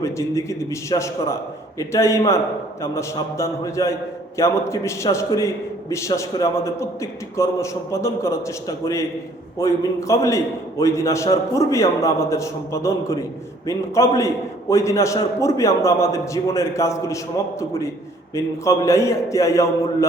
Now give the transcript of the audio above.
জিন্দিগিতে বিশ্বাস করা, এটাই ঈমান। আমরা সাবধান হয়ে যাই, কিয়ামতকে বিশ্বাস করি, বিশ্বাস করে আমাদের প্রত্যেকটি কর্ম সম্পাদন করার চেষ্টা করি। ওই মিন ক্বাবলি, ওই দিন আসার পূর্বেই আমরা আমাদের সম্পাদন করি। মিন ক্বাবলি, ওই দিন আসার পূর্বে আমরা আমাদের জীবনের কাজগুলি সমাপ্ত করি। মিন ক্বাবলি আইয়াতিয়া ইয়াউমুল।